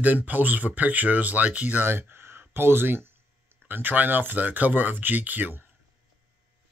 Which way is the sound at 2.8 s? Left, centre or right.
Right.